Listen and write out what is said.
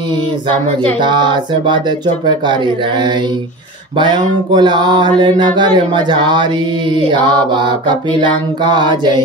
समझ तास बद चुप कर रही। भयं कोलाहल नगर मझारी, आवा कपिलंका जई।